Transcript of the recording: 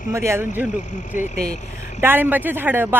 मध्ये अजून झेंडूचे ते डाळिंबाचे झाडं.